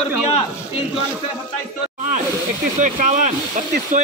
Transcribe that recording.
रुपया, 3 44 2700 5 3151 3200।